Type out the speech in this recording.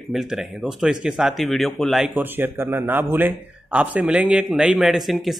मिलते रहें। दोस्तों, इसके साथ ही वीडियो को लाइक और शेयर करना ना भूलें। आपसे मिलेंगे एक नई मेडिसिन के।